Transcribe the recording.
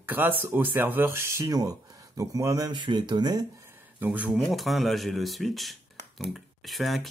Grâce au serveur chinois. Donc moi-même, je suis étonné. Donc je vous montre, hein, là j'ai le Switch. Donc je fais un